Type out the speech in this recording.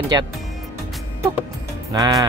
Pencet. Tuk. Nah,